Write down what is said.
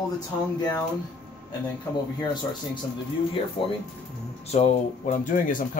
Pull the tongue down and then come over here and start seeing some of the view here for me. So what I'm doing is I'm